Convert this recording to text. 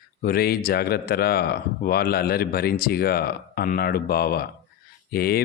ఒరేయ్ జాగ్రత్తరా, వాళ్ళ అల్లరి భరించిగా అన్నాడు బావ. ఏ.